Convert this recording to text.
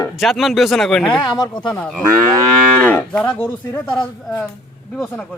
জাতমান বিবেচনা করে নেবে। হ্যাঁ, আমার কথা না, যারা গরু চিনে তারা বিবেচনা করে।